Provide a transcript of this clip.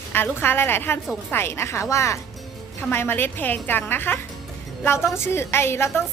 ลูกค้าหลาย ๆ ท่านสงสัยนะคะว่า ทำไมเมล็ดแพงจังนะคะ เราต้อง